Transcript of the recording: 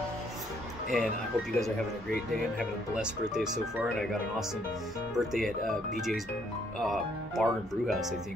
And I hope you guys are having a great day. I'm having a blessed birthday so far, and I got an awesome birthday at BJ's Bar and Brew House, I think.